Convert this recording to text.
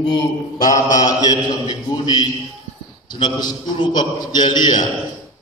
Mungu Baba yetu wa mbinguni, tunakushukuru kwa kutujalia.